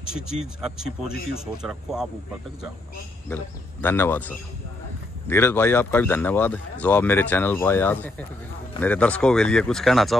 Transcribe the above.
अच्छी चीज, अच्छी पॉजिटिव सोच रखो, आप ऊपर तक जाओ। बिल्कुल, धन्यवाद सर। धीरज भाई, आपका भी धन्यवाद जो आप मेरे चैनल पर आए आज। मेरे दर्शकों के लिए कुछ कहना चाहो?